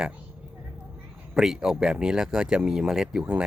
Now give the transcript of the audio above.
ปริออกแบบนี้แล้วก็จะมีเมล็ดอยู่ข้างใน